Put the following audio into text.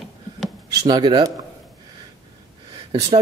Snug it up. And snug